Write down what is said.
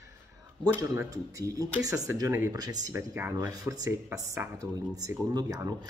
Buongiorno a tutti. In questa stagione dei processi Vaticano è forse passato in secondo piano